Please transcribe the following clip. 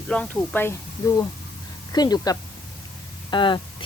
ลองถูกไปดู ขึ้นอยู่กับ